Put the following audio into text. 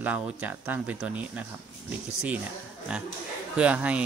เราจะตั้งเป็นตัวนี้นะครับ Legacy เนี่ยนะเพื่อให้